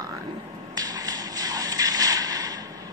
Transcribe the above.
On.